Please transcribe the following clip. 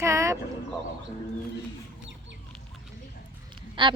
ครับ ของคืน อาบ